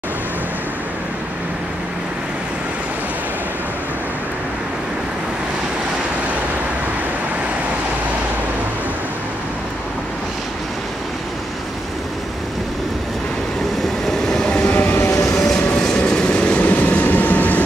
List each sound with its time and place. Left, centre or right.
14.2 s train: centre
14.6 s vehicle: left
15.0 s vehicle: left
15.3 s train: centre
15.7 s vehicle: centre; by 17.6 s left